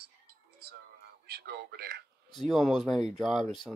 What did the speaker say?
So we should go over there. So you almost made me drive to some.